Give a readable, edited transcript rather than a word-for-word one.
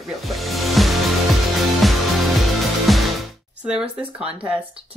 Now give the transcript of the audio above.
Real quick. So there was this contest to